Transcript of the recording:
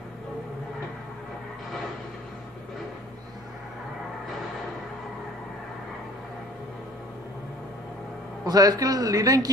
O sea, es que el Hidden Key.